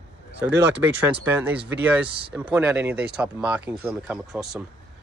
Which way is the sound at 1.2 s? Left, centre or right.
Centre.